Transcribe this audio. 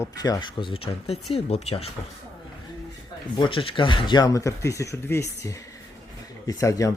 Б тяжко, звичайно. Та й ці було б тяжко. Бочечка діаметр 1200. І ця діаметр.